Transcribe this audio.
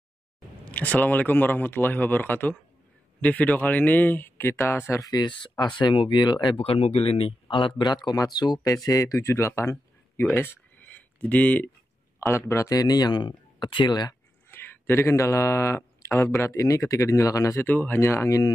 Assalamualaikum warahmatullahi wabarakatuh. Di video kali ini kita servis AC mobil, bukan mobil ini, alat berat Komatsu PC78 US. Jadi alat beratnya ini yang kecil ya. Jadi kendala alat berat ini ketika dinyalakan AC itu hanya angin.